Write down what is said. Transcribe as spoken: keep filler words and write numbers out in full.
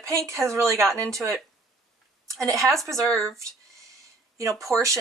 Pink has really gotten into it, and it has preserved, you know, portions.